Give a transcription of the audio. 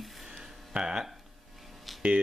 At.